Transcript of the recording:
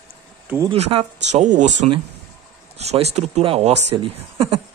Tudo já só o osso, né? Só a estrutura óssea ali.